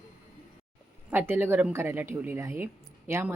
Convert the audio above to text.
पातेलं गरम करायला ठेवलेलं आहे. यामध्ये.